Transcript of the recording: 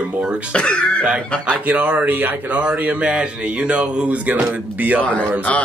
Marks. I can already imagine it. You know who's gonna be up in arms. All